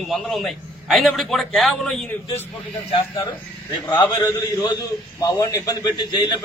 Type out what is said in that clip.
వందలు ఉన్నాయి. అయినప్పటికీ కూడా కేవలం ఈయన ఉద్దేశపూర్వకంగా చేస్తారు. రేపు రాబోయే రోజులు ఈ రోజు మా వాడిని ఇబ్బంది పెట్టి జైల్లో.